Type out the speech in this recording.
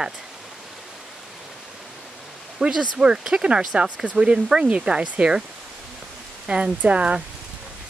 We just were kicking ourselves because we didn't bring you guys here. And